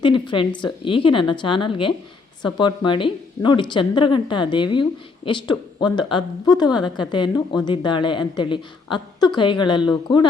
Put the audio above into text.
Friends, ಹೀಗೆ ನನ್ನ ಚಾನಲ್ಗೆ ಸಪೋರ್ಟ್ ಮಾಡಿ. ನೋಡಿ, ಚಂದ್ರಘಂಟಾ ದೇವಿಯು ಎಷ್ಟು ಒಂದು ಅದ್ಭುತವಾದ ಕಥೆಯನ್ನು ಹೊಂದಿದ್ದಾಳೆ ಅಂತೇಳಿ. 10 ಕೈಗಳಲ್ಲೂ ಕೂಡ.